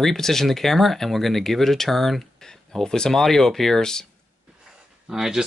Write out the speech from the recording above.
Reposition the camera and we're going to give it a turn. Hopefully some audio appears. I just